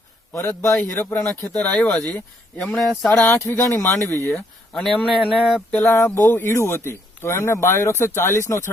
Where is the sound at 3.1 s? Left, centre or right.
Left.